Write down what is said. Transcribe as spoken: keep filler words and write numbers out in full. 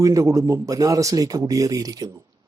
കുടുംബം ബനാറസിലേക്ക് കുടിയേറിയിരിക്കുന്നു.